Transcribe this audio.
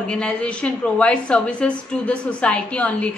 Organization provides services to the society only.